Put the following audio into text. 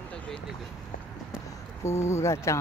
पूरा चांद।